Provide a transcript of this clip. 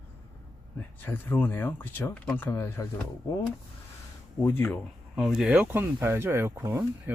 네, 잘 들어오네요. 그쵸? 후방 카메라 잘 들어오고, 오디오. 이제 에어컨 봐야죠. 에어컨.